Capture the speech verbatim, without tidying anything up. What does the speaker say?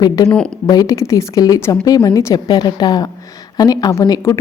బిడ్డను బయటికి తీసుకెళ్ళి చంపేయమని చెప్పారట అని అవని కుటుంబ.